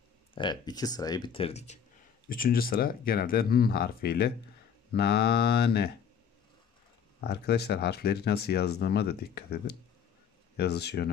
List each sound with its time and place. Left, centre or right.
0.3 s speech: centre
7.2 s speech: left